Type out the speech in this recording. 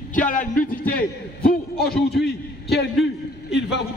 Qui a la nudité, vous aujourd'hui qui êtes nu, il va vous.